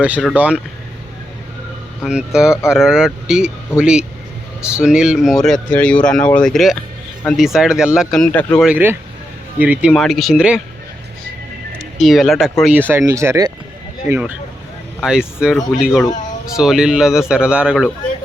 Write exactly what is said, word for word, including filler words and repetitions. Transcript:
ಹೆಸರು ಡಾನ್ ಅಂತ ಅರಳಟ್ಟಿ ಹುಲಿ ಸುನಿಲ್ ಮೋರೆ ಅಂತ ಹೇಳಿ ಇವ್ರ ಅನ್ನಗಳೈತ್ರಿ. ಅಂತ ಈ ಸೈಡ್ದೆಲ್ಲ ಕಣ್ಣು ಟ್ರ್ಯಾಕ್ಟರ್ಗಳಿಗೆ ರೀ ಈ ರೀತಿ ಮಾಡಿಕಿಸಿಂದ್ರಿ. ಇವೆಲ್ಲ ಟ್ರ್ಯಾಕ್ಟರ್ಗಳು ಈ ಸೈಡ್ ನಿಲ್ಸ್ಯಾರ. ಇಲ್ಲಿ ನೋಡ್ರಿ, ಐಸರ್ ಹುಲಿಗಳು, ಸೋಲಿಲ್ಲದ ಸರದಾರಗಳು.